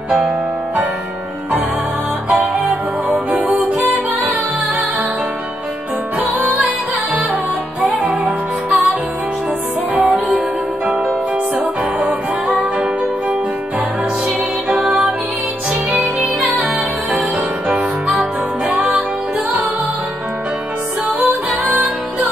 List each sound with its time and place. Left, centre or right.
2.4 s music: right
6.1 s music: right
7.8 s music: right
9.9 s music: right
12.1 s music: right
15.9 s music: right
17.6 s music: right